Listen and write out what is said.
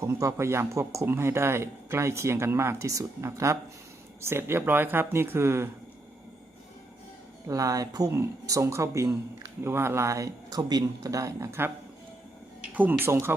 ผมก็พยายามควบคุมให้ได้ใกล้เคียงกันมากที่สุดนะครับ เสร็จเรียบร้อยครับนี่คือ ลายพุ่มทรงเข้าบิน หรือว่าลายเข้าบินก็ได้นะครับ พุ่มทรงเข้า